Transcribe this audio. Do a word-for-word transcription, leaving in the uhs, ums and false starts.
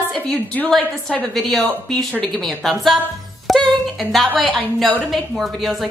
If you do like this type of video, be sure to give me a thumbs up, ding, and that way I know to make more videos like